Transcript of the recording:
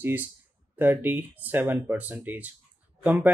Is 37%.